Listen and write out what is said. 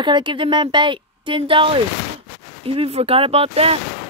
I got to give the man back $10. You even forgot about that?